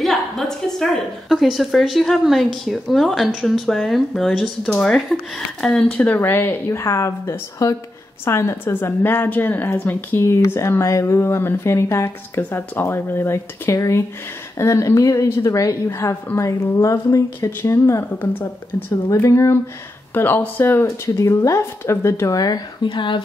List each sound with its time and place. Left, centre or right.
0.0 s a woman's voice: centre
6.0 s a woman's voice: left
19.2 s a woman's voice: left
21.0 s a woman's voice: left
22.8 s speech: left